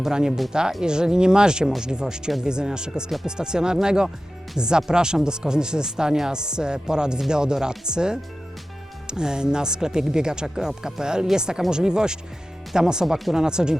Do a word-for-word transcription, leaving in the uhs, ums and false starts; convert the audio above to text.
Dobranie buta. Jeżeli nie macie możliwości odwiedzenia naszego sklepu stacjonarnego, zapraszam do skorzystania z porad wideodoradcy na sklepie biegacza kropka p l. Jest taka możliwość. Tam osoba, która na co dzień